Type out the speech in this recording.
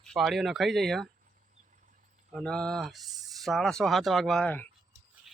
પાળીઓ નખાઈ જઈ હા અને 6:30 7 વાગવા આવ્યા.